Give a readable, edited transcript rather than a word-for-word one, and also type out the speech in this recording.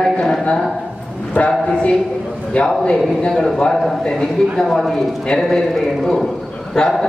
ವಿನಾಯಕನನ್ನ ಪ್ರಾರ್ಥಿಸಿ ಯಾವುದೇ ವಿಘ್ನಗಳು ಬಾರದಂತೆ ನಿರ್ವಿಘ್ನವಾಗಿ ನೆರವೇರಲಿ ಎಂದು ಪ್ರಾರ್ಥನೆ.